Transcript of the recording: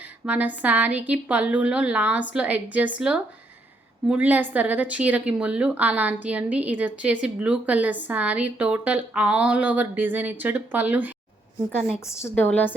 మన శారీకి పళ్ళులో లాస్ట్లో ఎడ్జెస్లో ముళ్ళు వేస్తారు కదా, చీరకి ముళ్ళు, అలాంటి అండి. ఇది వచ్చేసి blue colour sari, total all over design ఇచ్చాడు పళ్ళు. ఇంకా నెక్స్ట్ డోలా.